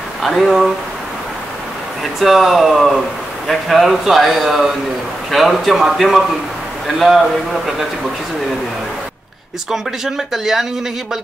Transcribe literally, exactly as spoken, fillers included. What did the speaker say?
आणि अ, ह्याचं या खेळाडूचं आहे अ, खेळाडूच्या माध्यमातून त्यांना वेगवेगळ्या प्रकारची बक्षिसं देण्यात येणार आहेत. इस कंपटीशन में कल्याण ही नहीं बल्कि।